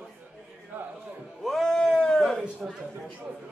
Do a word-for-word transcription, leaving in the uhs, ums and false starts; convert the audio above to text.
Ouais.